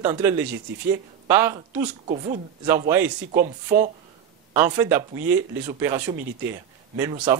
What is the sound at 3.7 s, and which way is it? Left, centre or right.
Speech, right.